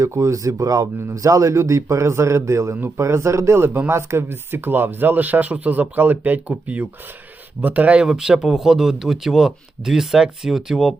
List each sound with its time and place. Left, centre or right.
0.0 s speech: right
8.0 s speech: centre